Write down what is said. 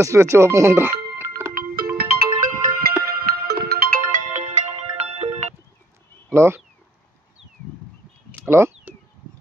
வச்சு ஓப்பன் பண்ணுறோம். Hello hello.